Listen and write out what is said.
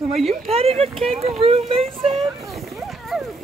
Are you petting a kangaroo, Mason?